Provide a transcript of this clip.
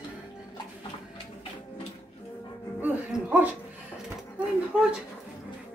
Ooh, I'm hot. I'm hot.